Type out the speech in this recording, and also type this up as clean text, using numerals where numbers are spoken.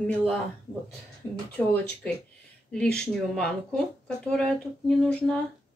Мела вот метелочкой лишнюю манку, которая тут не нужна.